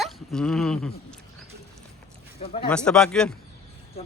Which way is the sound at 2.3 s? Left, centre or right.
Centre.